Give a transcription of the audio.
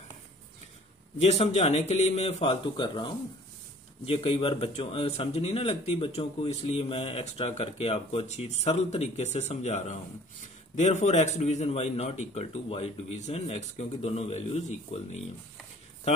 ये समझाने के लिए मैं फालतू कर रहा हूं, ये कई बार बच्चों समझ नहीं ना लगती बच्चों को, इसलिए मैं एक्स्ट्रा करके आपको अच्छी सरल तरीके से समझा रहा हूं। Therefore x division y not equal to y division x, क्योंकि दोनों वैल्यूज इक्वल नहीं है।